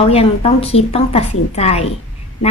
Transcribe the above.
ยังต้องคิดต้องตัดสินใจ